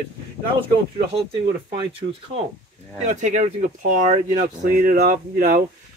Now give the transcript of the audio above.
And I was going through the whole thing with a fine-tooth comb. You know, take everything apart, you know, clean it up, you know.